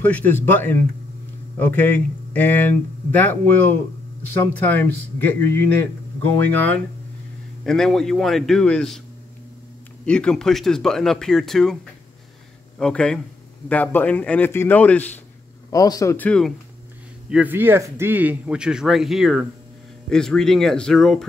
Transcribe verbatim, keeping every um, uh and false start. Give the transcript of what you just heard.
Push this button, okay, and that will sometimes get your unit going on. And then what you want to do is you can push this button up here too, okay, that button. And if you notice also too, your V F D, which is right here, is reading at zero percent.